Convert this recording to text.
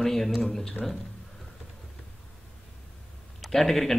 மணி earning அப்படின்னு வச்சுக்கிறேன். Category.